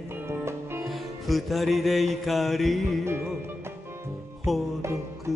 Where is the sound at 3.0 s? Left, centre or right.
Right.